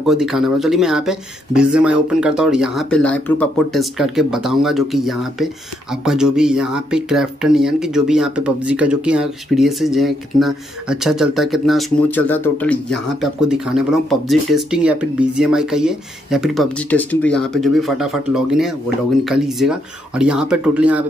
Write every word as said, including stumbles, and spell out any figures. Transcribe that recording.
आपको दिखाने वाला। चलिए मैं यहाँ पे बीजीएमआई ओपन करता हूँ और यहाँ पे लाइव प्रूफ आपको टेस्ट करके बताऊंगा, जो कि यहाँ पे आपका जो भी यहाँ पे क्राफ्टन यानी कि जो भी यहाँ पे पबजी का जो कि यहाँ एक्सपीरियंस है कितना अच्छा चलता है, कितना स्मूथ चलता है, टोटल यहाँ पे आपको दिखाने वाला हूँ। पबजी टेस्टिंग या फिर बीजीएमआई का ये या फिर पबजी टेस्टिंग। तो यहाँ पे जो भी फटाफट लॉगिन है वो लॉगिन कर लीजिएगा। और यहाँ पे टोटल यहाँ पे।